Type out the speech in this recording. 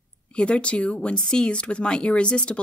Hitherto, when seized with my irresistible